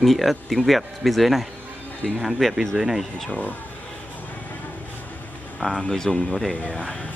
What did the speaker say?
Nghĩa tiếng Việt bên dưới này, tiếng Hán Việt bên dưới này để cho người dùng có thể.